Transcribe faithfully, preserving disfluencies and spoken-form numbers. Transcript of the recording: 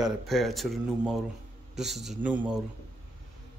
Got it paired to the new motor. This is the new motor.